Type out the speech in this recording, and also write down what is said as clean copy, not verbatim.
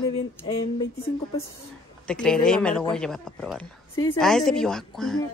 Bien, en 25 pesos. Te creeré y me lo voy a llevar para probarlo. Sí, es de Bioaqua.